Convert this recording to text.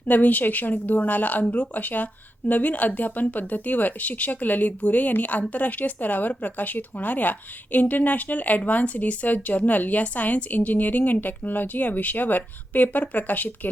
नवीन शैक्षणिक धोरणाला अनुरूप अशा नवीन अध्यापन पद्धतीवर शिक्षक ललित भुरे यांनी आंतरराष्ट्रीय स्तरावर प्रकाशित होणाऱ्या international advance research journal या science, engineering and technology या विषयावर पेपर प्रकाशित केला.